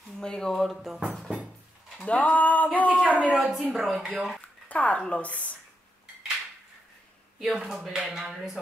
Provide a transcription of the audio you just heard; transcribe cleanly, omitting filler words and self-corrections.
Non mi ricordo. Io ti chiamerò Zimbroglio. Carlos. Io ho un problema, non le so.